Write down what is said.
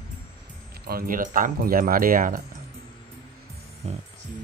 Còn như là 8 con giải mã DA đó.